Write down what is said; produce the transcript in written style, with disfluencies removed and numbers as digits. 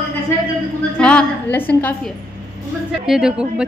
हाँ लहसुन काफी है। ये देखो।